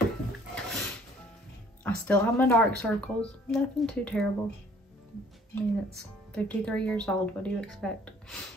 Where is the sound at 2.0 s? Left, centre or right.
Centre.